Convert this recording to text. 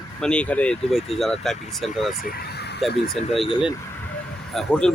মানে এখানে দুবাইতে যারা টাইপিং সেন্টার আছে, টাইপিং সেন্টারে গেলেন, হোটেল।